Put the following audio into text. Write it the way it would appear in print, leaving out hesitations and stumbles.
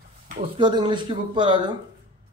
उसके बाद इंग्लिश की बुक पर आ जाओ।